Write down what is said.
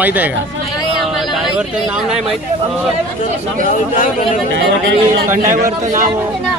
माहित आहे का? ड्रायव्हरचं नाव नाही माहीत, कंडायव्हरचं नाव.